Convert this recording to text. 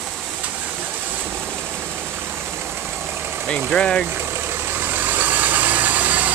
Main drag.